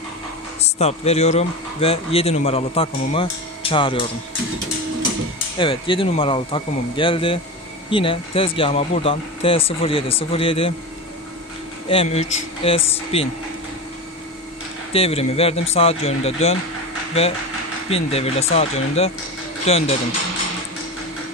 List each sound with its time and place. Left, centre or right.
0.6 s speech: centre
5.6 s speech: centre
11.9 s speech: centre
14.9 s speech: centre
17.8 s speech: centre